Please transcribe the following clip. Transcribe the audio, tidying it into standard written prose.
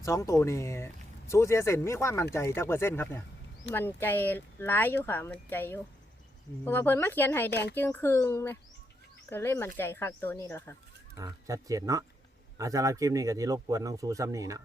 สองตัวนี่ซูเสียเส้นมีความมั่นใจจักเปอร์เซ็นต์ครับเนี่ย มั่นใจหลายอยู่ค่ะ มั่นใจอยู่ เพราะว่าเพิ่นมาเขียนให้แดงจึ้งครึ่งไหมก็เลยมั่นใจคักตัวนี้แหละค่ะ ชัดเจนเนาะสำหรับคลิปนี้ก็ที่รบกวนน้องซูซ้ำนี่นะ